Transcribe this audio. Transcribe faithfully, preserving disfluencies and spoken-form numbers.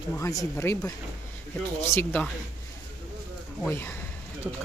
Магазин рыбы. Я тут всегда. Ой, тут.